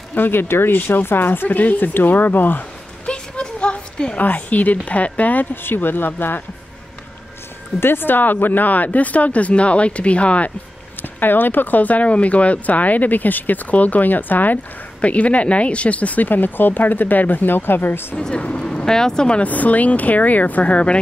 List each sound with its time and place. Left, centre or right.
0.1 s speech: left
3.1 s a sound: left
4.2 s speech: left
5.5 s speech: left
7.8 s speech: left
11.0 s speech: left
15.0 s speech: left
16.3 s speech: left
18.1 s speech: centre
19.4 s speech: left